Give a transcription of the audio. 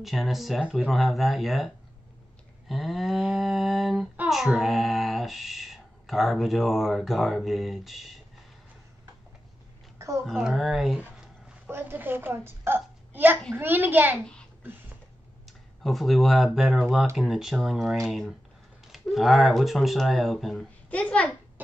Genesect, we don't have that yet. And trash. Garbodor, garbage. Code card. All right. Where's the code cards? Oh, yep, green again. Hopefully we'll have better luck in the Chilling Reign. All right, which one should I open? This one.